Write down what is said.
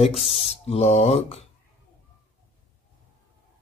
X log.